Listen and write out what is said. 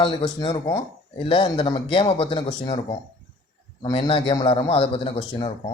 கொஸ்டினும் இருக்கும், இல்லை இந்த நம்ம கேமை பற்றின கொஸ்டினும் இருக்கும். நம்ம என்ன கேம் விளாட்றோமோ அதை பற்றின கொஸ்டினும் இருக்கும்.